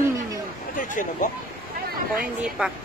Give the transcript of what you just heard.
Ito yung na ba? Ako hindi pa.